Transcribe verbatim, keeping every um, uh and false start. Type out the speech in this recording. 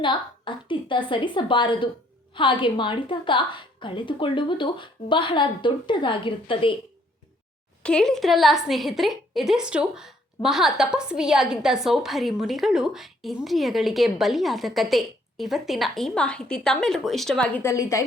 ಅತ್ತಿತ್ತ ಸರಿಸಬಾರದು. ಹಾಗೆ ಮಾಡಿದಾಗ ಕಳೆದುಕೊಳ್ಳುವುದು ಬಹಳ ದೊಡ್ಡದಾಗಿರುತ್ತದೆ. ಕೇಳಿದ್ರಲ್ಲ ಸ್ನೇಹಿತರೆ, ಇದೆಷ್ಟು ಮಹಾ ತಪಸ್ವಿಯಾಗಿದ್ದ ಸೌಭರಿ ಮುನಿಗಳು ಇಂದ್ರಿಯಗಳಿಗೆ ಬಲಿಯಾದ ಕತೆ. ಇವತ್ತಿನ ಈ ಮಾಹಿತಿ ತಮ್ಮೆಲ್ಲರಿಗೂ ಇಷ್ಟವಾಗಿದ್ದಲ್ಲಿ.